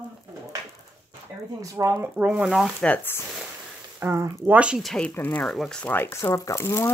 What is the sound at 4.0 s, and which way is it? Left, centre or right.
Speech, right.